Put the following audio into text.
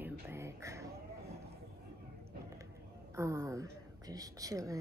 I'm back. Just chilling.